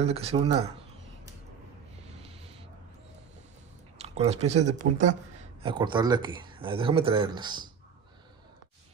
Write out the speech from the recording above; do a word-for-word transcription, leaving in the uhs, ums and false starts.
Hay que hacer una con las pinzas de punta a cortarle aquí. A ver, déjame traerlas.